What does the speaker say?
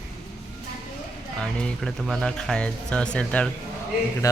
आणि इकडे तुम्हाला खायचं असेल तर इकडं.